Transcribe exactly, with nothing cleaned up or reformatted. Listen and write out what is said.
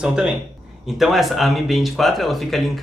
Também. Então essa a Mi Band quatro, ela fica linkada